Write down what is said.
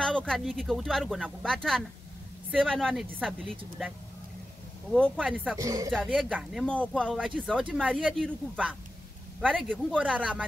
Kavo kadiki kekuti vanogona kubatana sevana vane disability kudai, vokwanisa kuita vega nemaoko avo, vachiziva kuti mari yedu iri kubva, varege kungorarama.